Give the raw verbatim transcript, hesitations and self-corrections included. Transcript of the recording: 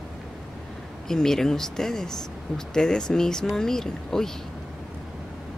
Y miren ustedes, ustedes mismos miren. Uy.